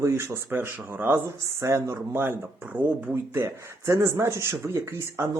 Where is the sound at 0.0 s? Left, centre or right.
Right.